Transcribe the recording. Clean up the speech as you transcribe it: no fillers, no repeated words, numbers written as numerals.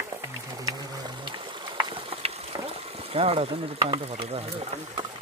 कहाँबाट छ नि त्यो पानी त खतरा।